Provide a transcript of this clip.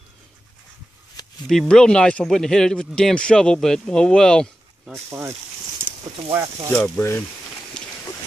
Be real nice if I wouldn't hit it with the damn shovel, but oh well. Nice find. Put some wax on. Good job, Brian.